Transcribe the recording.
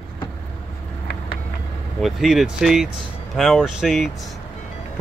With heated seats, power seats.